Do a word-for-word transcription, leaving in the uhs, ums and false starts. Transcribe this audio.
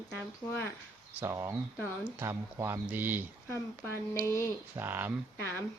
ตามพวก สอง สอง ทำความดี ทำปานี สาม สาม